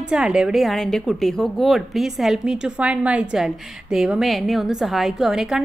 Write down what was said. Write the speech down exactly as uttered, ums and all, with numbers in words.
Child? എവിടെയാണ് എന്റെ കുട്ടി? Oh God, please help me to find my child. ദൈവമേ, എന്നെ ഒന്ന് സഹായിക്കൂ അവനെ.